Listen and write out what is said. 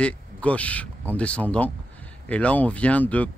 Gauche en descendant. Et là, on vient de